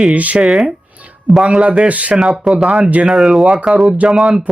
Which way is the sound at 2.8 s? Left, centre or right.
Right.